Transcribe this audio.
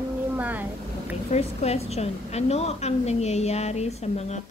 Animal. Okay, first question. Ano ang nangyayari sa mga